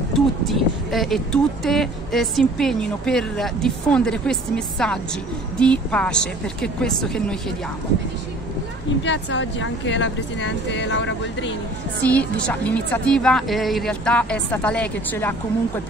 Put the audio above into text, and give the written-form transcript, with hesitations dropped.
Tutti e tutte si impegnino per diffondere questi messaggi di pace, perché è questo che noi chiediamo. In piazza oggi anche la Presidente Laura Boldrini. Sì, diciamo, l'iniziativa in realtà è stata lei che ce l'ha comunque